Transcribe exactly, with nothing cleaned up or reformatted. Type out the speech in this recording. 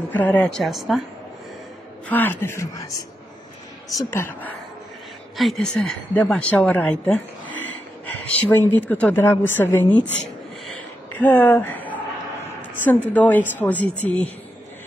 Lucrarea aceasta, foarte frumoasă, superbă. Haideți să dăm așa o raită și vă invit cu tot dragul să veniți, că sunt două expoziții.